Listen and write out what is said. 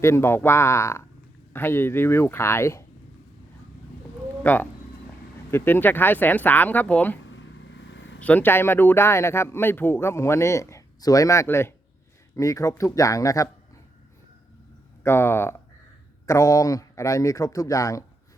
เป็นบอกว่า ให้รีวิวขาย ก็ ติดตินจะขาย130,000ครับผม สนใจมาดูได้นะครับ ไม่ผุครับหัวนี้สวยมากเลย มีครบทุกอย่างนะครับ ก็ กรองอะไรมีครบทุกอย่าง